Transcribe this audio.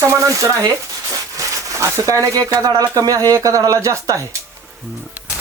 समान अंतर आहे, असं काय नाही की एका झाडाला कमी आहे, एका झाडाला जास्त आहे.